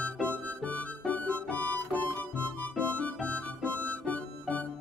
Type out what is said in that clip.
(no speech)